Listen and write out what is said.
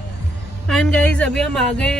And guys अभी हम आ गए।